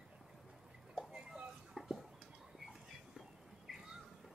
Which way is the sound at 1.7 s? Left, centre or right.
Centre.